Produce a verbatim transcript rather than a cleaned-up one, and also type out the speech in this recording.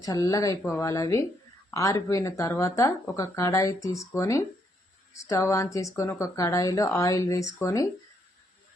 చల్లగా అయిపోవాలి అవి. ఆరిపోయిన తర్వాత ఒక కడాయి తీసుకొని స్టవ్ ఆన్ చేసుకొని ఒక కడాయిలో ఆయిల్ వేసుకొని.